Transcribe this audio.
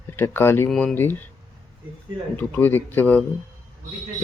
একটা কালী মন্দির, দুটোই দেখতে পাবে।